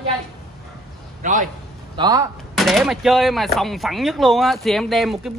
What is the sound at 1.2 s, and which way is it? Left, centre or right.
A man's voice, centre.